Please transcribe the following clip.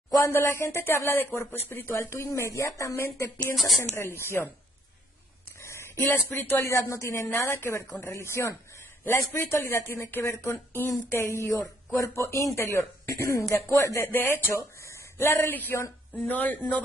Cuando la gente te habla de cuerpo espiritual, tú inmediatamente piensas en religión. Y la espiritualidad no tiene nada que ver con religión. La espiritualidad tiene que ver con interior, cuerpo interior. De hecho, la religión no